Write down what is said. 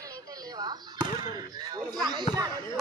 అయితే లేవా?